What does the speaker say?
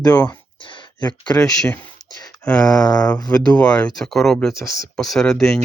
Відео, як криші видуваються, коробляться посередині.